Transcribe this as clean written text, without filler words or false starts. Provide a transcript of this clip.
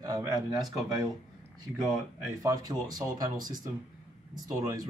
Out in Ascot Vale, he got a 5 kilowatt solar panel system installed on his